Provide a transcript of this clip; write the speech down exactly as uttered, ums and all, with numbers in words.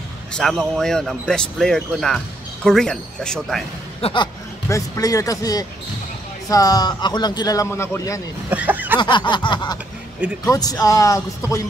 Kasama ko ngayon ang best player ko na Korean sa Showtime. Best player kasi sa ako lang kilala mo na Korean eh. Coach, ah, gusto ko yung